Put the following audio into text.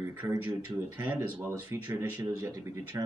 We encourage you to attend, as well as future initiatives yet to be determined.